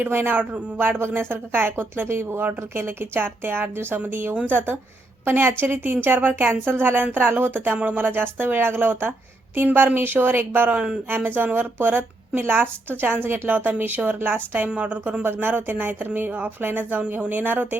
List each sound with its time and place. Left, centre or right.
0.0 s speech: right
15.2 s speech: right